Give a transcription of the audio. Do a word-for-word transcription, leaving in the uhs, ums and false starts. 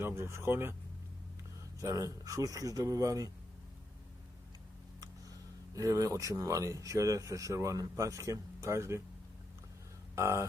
Dobrze w szkole, same szóstki zdobywali, żeby otrzymywali świadectwo z czerwonym paskiem, każdy, a.